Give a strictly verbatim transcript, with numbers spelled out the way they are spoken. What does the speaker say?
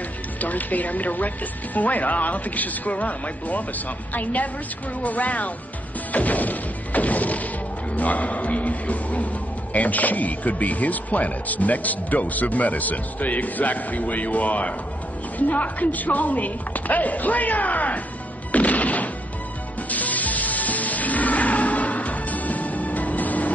Darth Vader, I'm gonna wreck this. Well, wait, I don't think you should screw around. It might blow up or something. I never screw around. Do not leave your room. And she could be his planet's next dose of medicine. Stay exactly where you are. You cannot control me. Hey, Klingon!